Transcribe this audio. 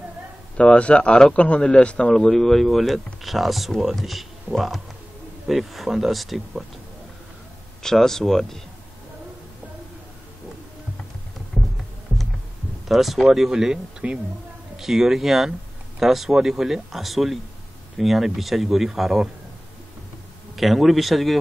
Tar baade aró ekkán hondilla estemal gorí faribá hoilé trustworthy. Wow, very fantastic word. Trustworthy. Trustworthy hoilé tuñí ki gorí híyan, trustworthy hoilé asóli, tuñí híyan biccác gorí faror. Keéngorí biccác gorí